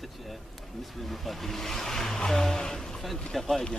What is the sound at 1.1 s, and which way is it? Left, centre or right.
Speech, centre.